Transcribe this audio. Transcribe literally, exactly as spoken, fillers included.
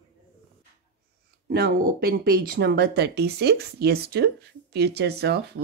Now open page number thirty-six, yes to futures of.